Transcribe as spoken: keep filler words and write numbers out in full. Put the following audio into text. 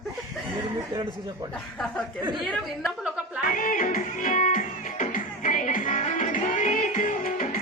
మీరు మీ పేరెంట్స్కి చెప్పండి. ఓకే, మీరు విన్నప్పుడు ఒక ప్లాన్.